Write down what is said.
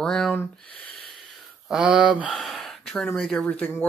Around. Trying to make everything work.